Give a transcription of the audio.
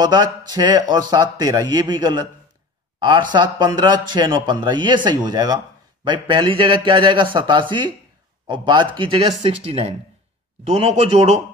14, 6 और 7 13, ये भी गलत। 8 7 15, 6 9 15, ये सही हो जाएगा भाई। पहली जगह क्या आ जाएगा 87 और बाद की जगह 69, दोनों को जोड़ो।